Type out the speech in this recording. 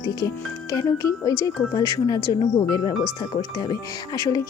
দিকে। কেন কি ওই যে গোপাল সোনার জন্য ভোগের ব্যবস্থা করতে হবে। আসলে।